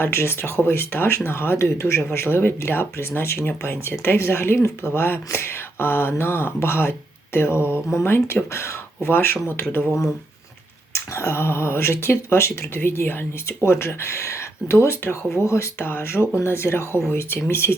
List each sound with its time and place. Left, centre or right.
0.0 s speech: left
9.8 s speech: centre
11.1 s speech: left